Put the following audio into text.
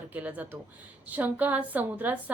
केला जातो. शंख हा समुद्रात.